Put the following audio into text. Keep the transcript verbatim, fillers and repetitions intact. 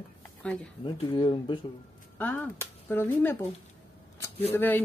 Ah, ya. No te quería dar un beso. Ah, pero dime, po. Yo te veo ahí.